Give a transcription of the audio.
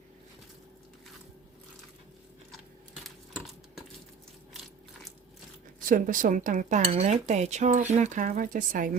ส่วนผสมต่างๆแล้วแต่ชอบนะคะว่าจะใส่